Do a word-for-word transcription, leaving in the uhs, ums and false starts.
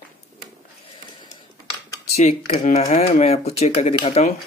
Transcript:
Check करना है, मैं आपको चेक करके दिखाता हूँ।